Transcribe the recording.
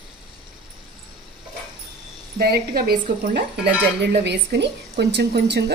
డైరెక్ట్గా వేసుకోకుండా ఇలా జల్లెడలో వేసుకుని కొంచెం కొంచెంగా.